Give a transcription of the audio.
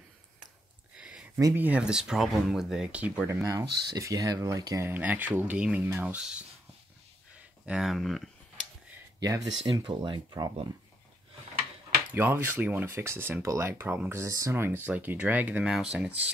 Maybe you have this problem with the keyboard and mouse. If you have like an actual gaming mouse, you have this input lag problem. You obviously want to fix this input lag problem because it's annoying. It's like you drag the mouse and it's